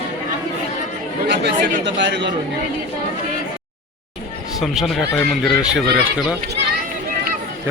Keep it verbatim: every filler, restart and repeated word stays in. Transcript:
स्मशान घाट आहे मंदिराच्या शेजारी असलेला.